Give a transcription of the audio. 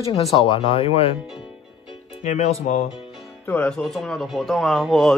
最近很少玩啦，因为也没有什么对我来说重要的活动啊，或。